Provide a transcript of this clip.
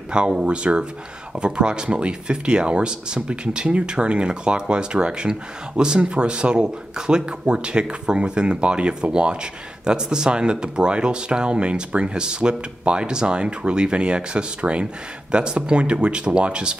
Power reserve of approximately 50 hours. Simply continue turning in a clockwise direction. Listen for a subtle click or tick from within the body of the watch. That's the sign that the bridle style mainspring has slipped by design to relieve any excess strain. That's the point at which the watch is